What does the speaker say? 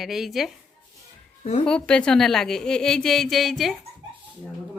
এই যে খুব পেছনে লাগে। এই যে এই যে এই যে।